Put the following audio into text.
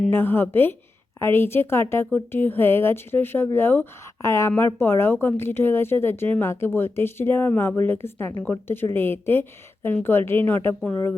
হবে। আর এই যে কাটাকুটি হয়ে গেছিলো সব লাউ, আর আমার পড়াও কমপ্লিট হয়ে গেছিলো, তার জন্য মাকে বলতে এসেছিলাম। আর মা বললো কি স্নান করতে চলে যেতে, কারণ কি অলরেডি 9:15।